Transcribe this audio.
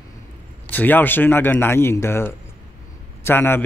只要是那个南瀛的，在那边。